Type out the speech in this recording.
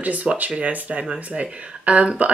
Just watch videos today mostly. But